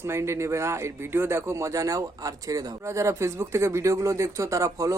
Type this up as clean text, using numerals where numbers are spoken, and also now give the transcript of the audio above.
মাইন্ডে নেবে না। এর ভিডিও দেখো, মজা নাও আর ছেড়ে দাও। তোমরা যারা ফেসবুক থেকে ভিডিওগুলো দেখছো তারা ফলো।